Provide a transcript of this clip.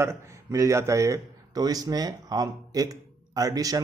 मिल जाता है। तो इसमें हम एक एडिशन।